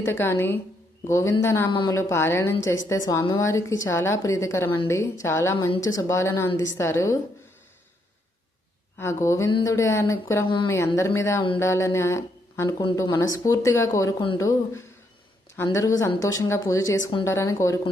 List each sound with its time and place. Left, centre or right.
0.0 s speech: centre
9.0 s speech: centre
17.2 s speech: centre